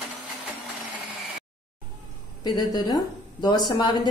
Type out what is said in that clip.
ഇതൊരു ദോശമാവിന്റെ